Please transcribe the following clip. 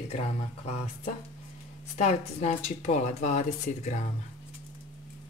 Grama kvasca. Stavite znači pola, 20 grama.